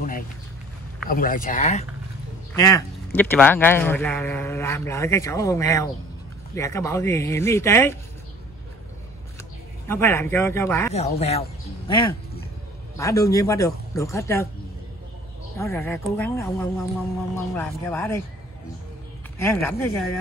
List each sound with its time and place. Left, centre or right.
1.0 s speech: left
2.5 s speech: centre
9.8 s speech: centre
11.0 s speech: centre
15.5 s speech: centre
19.3 s speech: centre